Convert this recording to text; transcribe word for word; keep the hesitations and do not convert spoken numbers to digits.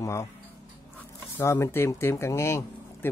Một. Rồi mình tìm tìm càng ngang. Tìm.